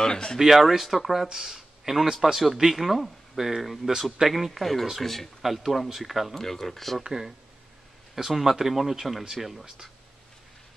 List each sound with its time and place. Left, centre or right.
0.0 s speech: centre
0.4 s speech: centre
5.4 s speech: centre
6.3 s speech: centre
7.0 s speech: centre
8.1 s speech: centre